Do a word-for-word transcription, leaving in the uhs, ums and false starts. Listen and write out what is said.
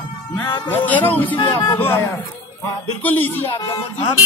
मैं आता मैं दे रहा हूँ, इसीलिए आपको बताया। हाँ बिल्कुल लीजिए आप जब मर्जी।